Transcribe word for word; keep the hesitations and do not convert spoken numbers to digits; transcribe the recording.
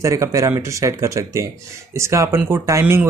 तरह का parameter set कर सकते हैं। इसका अपन को टाइमिंग।